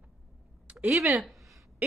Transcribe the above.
Even